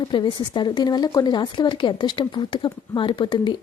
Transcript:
ప్రవేశిస్తాడు. దీనివల్ల కొన్ని రాశుల వారికి అదృష్టం పూర్తిగా మారిపోతుంది.